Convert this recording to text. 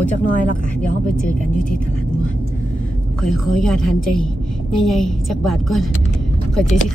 จักหน่อยแล้วค่ะ เดี๋ยวเราไปเจอกันอยู่ที่ตลาดงัว ข่อยขออนุญาตหันใจใหญ่ๆ จักบาทก่อน ข่อยใจสิ